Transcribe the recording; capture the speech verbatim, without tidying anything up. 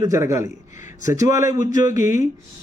జరగాలి. సచివాలయ ఉద్యోగి.